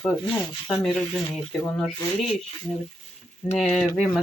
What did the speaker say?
Ну, самі розумієте, воно ж в олії ще не вимазане.